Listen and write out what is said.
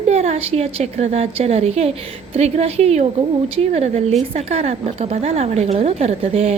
ಕನ್ಯಾ ರಾಶಿಯ ಚಕ್ರದ ಜನರಿಗೆ ತ್ರಿಗ್ರಹಿ ಯೋಗವು ಜೀವನದಲ್ಲಿ ಸಕಾರಾತ್ಮಕ ಬದಲಾವಣೆಗಳನ್ನು ತರುತ್ತದೆ.